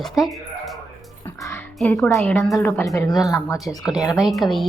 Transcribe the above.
చేస్తే ఇది కూడా 700 రూపాయల పెరుగుదల నమోదు చేసుకుని 81,000.